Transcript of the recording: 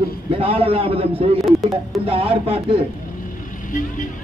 காலதாமதம் செய்கிற இந்த ஆர்ப்பாட்டு.